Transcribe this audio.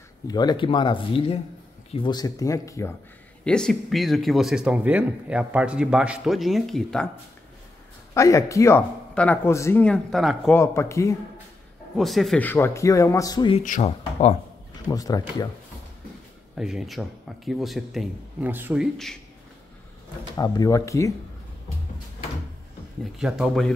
E olha que maravilha que você tem aqui, ó. Esse piso que vocês estão vendo é a parte de baixo todinha aqui, tá? Aí aqui, ó, tá na cozinha, tá na copa aqui. Você fechou aqui, ó, é uma suíte, ó. Ó, deixa eu mostrar aqui, ó. Aí, gente, ó, aqui você tem uma suíte. Abriu aqui. E aqui já tá o banheiro.